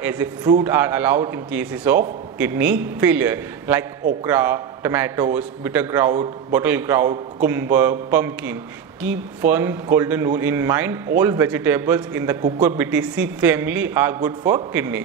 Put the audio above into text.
As a fruit are allowed in cases of kidney failure, like okra, tomatoes, bitter gourd, bottle gourd, cucumber, pumpkin. Keep one golden rule in mind, all vegetables in the Cucurbitaceae family are good for kidney.